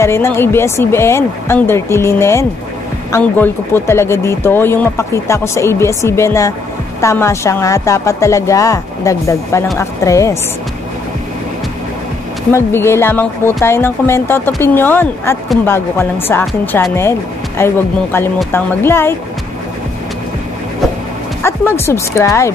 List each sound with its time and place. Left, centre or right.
0.0 s speech: centre
12.5 s speech: centre
21.4 s speech: centre